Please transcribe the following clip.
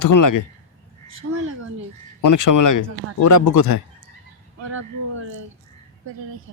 কতক্ষণ লাগে? সময় লাগে অনেক। অনেক সময় লাগে। ওর আব্বু কোথায়? ওরা পেটে রেখে।